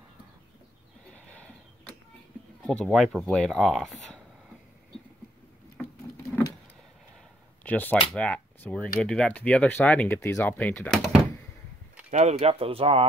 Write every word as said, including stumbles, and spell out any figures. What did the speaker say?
Pull the wiper blade off. Just like that. So we're gonna go do that to the other side and get these all painted up. Now that we've got those off,